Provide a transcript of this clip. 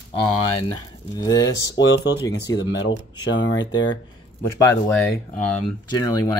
On this oil filter, you can see the metal showing right there, which, by the way, generally when